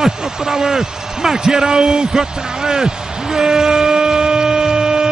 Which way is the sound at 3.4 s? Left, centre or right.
Centre.